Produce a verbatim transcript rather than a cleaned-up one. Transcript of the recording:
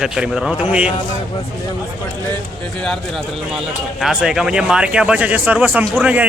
शेतकरी मित्रांनो, तुम्ही बसले, उसपटले, त्याचे अर्धी रात्रीला मालक. असं आहे का? म्हणजे मारक्या बशाचे सर्व संपूर्ण.